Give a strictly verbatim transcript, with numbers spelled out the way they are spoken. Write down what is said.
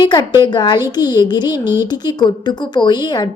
కట్టె గాలికి ఎగిరి నీటికి కొట్టుకుపోయి.